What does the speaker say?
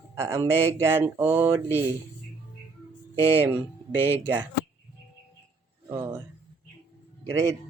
Megan Oli M. Vega. Oh. Grade.